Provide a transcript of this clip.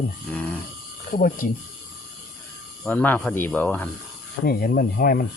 คือบ่กิน มันมาพอดีบ่ว่าหั่น นี่เห็นมันห้อยมัน